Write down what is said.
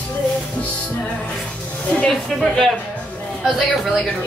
It's super good. That was like a really good.